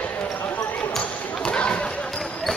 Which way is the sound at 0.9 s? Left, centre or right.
Left.